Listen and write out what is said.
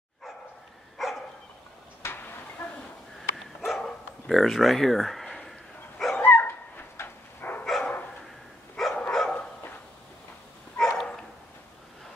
Bear's right here.